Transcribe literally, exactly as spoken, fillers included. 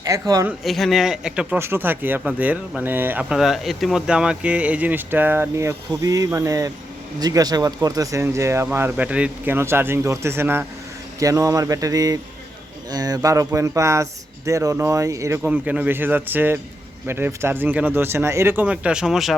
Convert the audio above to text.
এখন এখানে একটা প্রশ্ন থাকে আপনাদের, মানে আপনারা ইতিমধ্যে আমাকে এই জিনিসটা নিয়ে খুবই মানে জিজ্ঞাসাবাদ করতেছেন যে আমার ব্যাটারি কেন চার্জিং ধরতেছে না, কেন আমার ব্যাটারি বারো পয়েন্ট পাঁচ তেরো নয় এরকম কেন বেশি যাচ্ছে, ব্যাটারি চার্জিং কেন ধরছে না, এরকম একটা সমস্যা।